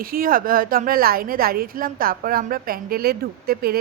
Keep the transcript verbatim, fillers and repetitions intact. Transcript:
বেশিই হবে হয়তো। আমরা লাইনে দাঁড়িয়েছিলাম, তারপর আমরা প্যান্ডেলে ঢুকতে পেরে।